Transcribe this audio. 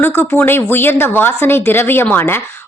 பூனை உயர்ந்த வாசனை திரவியமான.